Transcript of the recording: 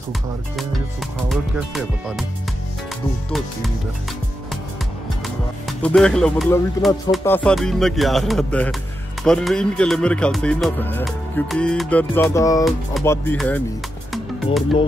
सुखा रखे हैं, ये सुखावट कैसे है पता नहीं, धूप तो होती नहीं इधर। तो देख लो मतलब इतना छोटा सा रीनक यार रहता है, पर इनके लिए मेरे ख्याल से इनफ है, क्योंकि इधर ज़्यादा आबादी है नहीं और लोग।